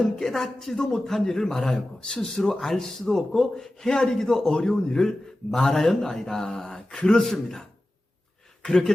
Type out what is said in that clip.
깨닫지도 못한 일을 말하였고 스스로 알 수도 없고 헤아리기도 어려운 일을 말하였나이다. 그렇습니다. 그렇게.